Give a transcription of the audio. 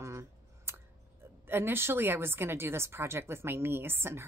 Initially, I was going to do this project with my niece, and